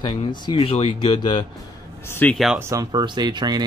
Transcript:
It's usually good to seek out some first aid training.